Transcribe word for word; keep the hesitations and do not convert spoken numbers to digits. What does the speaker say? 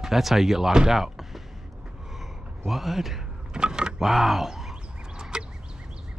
That's how you get locked out. What? Wow.